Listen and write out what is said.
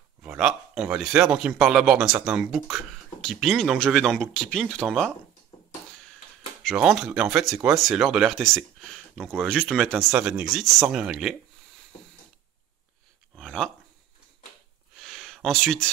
Voilà, on va les faire. Donc il me parle d'abord d'un certain bookkeeping. Donc je vais dans bookkeeping tout en bas. Je rentre et en fait c'est quoi? C'est l'heure de la RTC. Donc on va juste mettre un save and exit sans rien régler. Voilà. Ensuite,